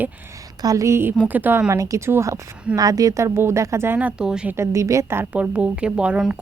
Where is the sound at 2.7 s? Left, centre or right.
Right.